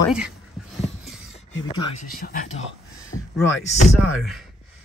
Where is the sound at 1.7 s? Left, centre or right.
Left.